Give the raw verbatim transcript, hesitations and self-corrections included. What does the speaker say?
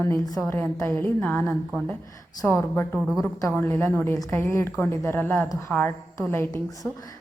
ನಿಲ್ಸೋರೆ ಅಂತ ಹೇಳಿ ನಾನು ಅಂದ್ಕೊಂಡೆ. ಸೊ ಅವ್ರು ಬಟ್ ಹುಡುಗರಿಗೆ ತೊಗೊಳ್ಲಿಲ್ಲ. ನೋಡಿ, ಅಲ್ಲಿ ಕೈಲಿ ಹಿಡ್ಕೊಂಡಿದ್ದಾರಲ್ಲ, ಅದು ಹಾರ್ಟು ಲೈಟಿಂಗ್ಸು.